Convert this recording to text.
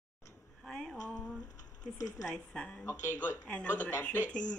Hi all, this is Laisan. Okay, good. Go to And I'm templates. Shooting.